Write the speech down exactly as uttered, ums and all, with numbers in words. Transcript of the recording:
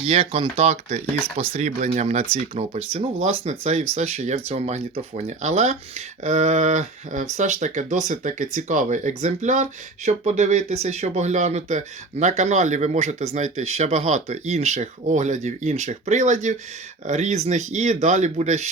Є контакти із посрібленням на цій кнопочці. Ну, власне, це і все, що є в цьому магнітофоні. Але е, е, все ж таки досить таки цікавий екземпляр, щоб подивитися, щоб оглянути. На каналі ви можете знайти ще багато інших оглядів, інших приладів різних, і далі буде.